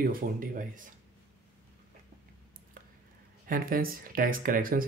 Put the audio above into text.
Your phone device. And friends, text corrections.